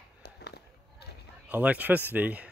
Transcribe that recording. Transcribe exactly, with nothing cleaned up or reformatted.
Electricity.